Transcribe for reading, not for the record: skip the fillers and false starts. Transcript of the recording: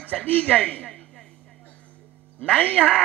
चली गई, नहीं है।